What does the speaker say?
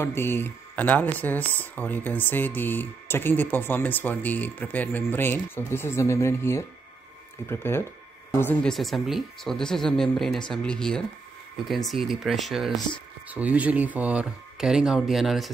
The analysis, or you can say the checking the performance for the prepared membrane. So this is the membrane here we prepared using this assembly. So this is a membrane assembly here. You can see the pressures. So usually for carrying out the analysis